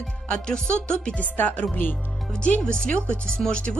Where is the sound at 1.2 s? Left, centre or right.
Left.